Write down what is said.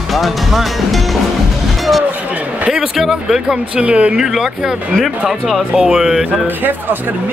Nej. Nej. Hey, hvad sker der? Velkommen til ny vlog her. Nim Tagterrasse. Og Hold kæft, Oscar, det.